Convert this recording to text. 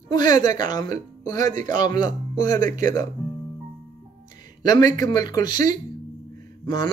وهذاك عامل وهذيك عاملة وهذا كذا. لما يكمل كل شيء.